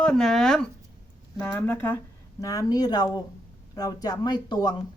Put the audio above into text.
น้ำนะคะ น้ำนี่เราจะไม่ตวง